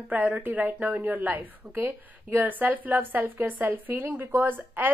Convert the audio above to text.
Priority right now in your life, okay? Your self-love, self-care, self-healing, because